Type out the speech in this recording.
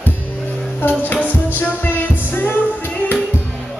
Of just what you mean to me.